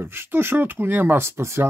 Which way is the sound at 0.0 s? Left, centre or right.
Right.